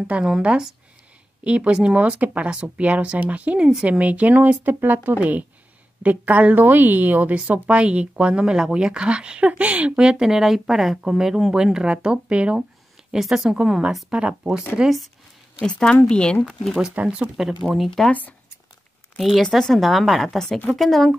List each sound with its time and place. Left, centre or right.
0.2 s speech: centre
6.5 s speech: right
9.9 s speech: centre
13.1 s speech: centre
13.6 s speech: centre
15.6 s a woman's voice: centre
16.9 s speech: right
17.4 s a woman's voice: centre
17.8 s a woman's voice: centre
19.1 s a woman's voice: centre